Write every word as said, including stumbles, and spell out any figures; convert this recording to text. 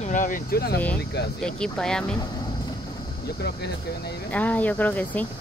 Miraba bien chula la publicación. Sí, de aquí para allá, miren. Yo creo que es el que viene ahí, ¿ve? Ah, yo creo que sí.